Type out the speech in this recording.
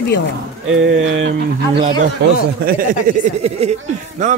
Las dos cosas. No.